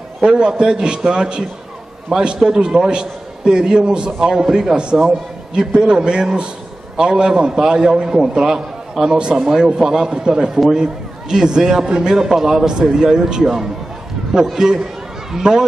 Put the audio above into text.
Ou até distante, mas todos nós teríamos a obrigação de, pelo menos, ao levantar e ao encontrar a nossa mãe ou falar por telefone, dizer a primeira palavra seria "eu te amo". Porque nós